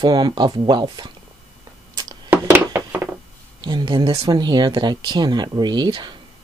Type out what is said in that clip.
Form of wealth. And then this one here that I cannot read.